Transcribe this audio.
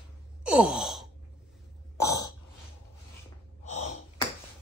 Oh. Oh.